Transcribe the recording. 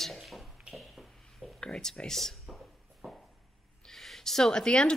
Great space. So at the end of